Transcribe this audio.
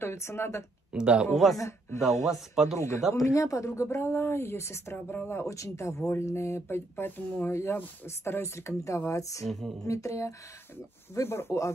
Готовиться надо. Да, у вас подруга, да? У меня подруга брала, ее сестра брала, очень довольные, поэтому я стараюсь рекомендовать Дмитрия. Выбор у